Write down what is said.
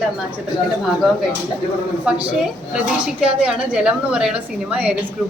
അന്ന് ആ ചിത്രത്തിന്റെ ഭാഗമാകാൻ കഴിഞ്ഞില്ല. പക്ഷേ പ്രതീക്ഷിക്കാതെയാണ് ജലം എന്ന് പറയുന്ന cinema Aries group.